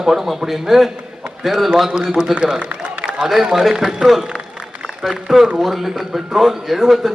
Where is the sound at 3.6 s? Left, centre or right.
Centre.